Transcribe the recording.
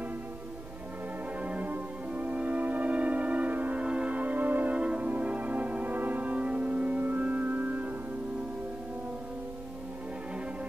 (no speech)